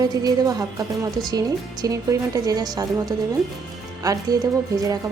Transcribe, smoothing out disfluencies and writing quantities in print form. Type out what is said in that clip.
দিয়ে দেবো হাফ কাপের মতো চিনি। চিনির পরিমাণটা যে যার স্বাদ মতো দেবেন। আর দিয়ে দেবো ভেজে রাখা।